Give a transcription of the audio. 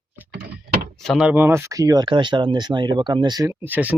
İnsanlar buna nasıl kıyıyor arkadaşlar, annesini ayırıyor. Bak annesi sesini.